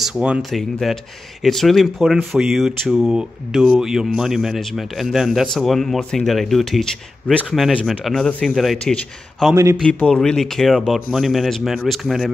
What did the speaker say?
One thing that it's really important for you to do your money management. And then that's one more thing that I do teach, risk management. Another thing that I teach, how many people really care about money management, risk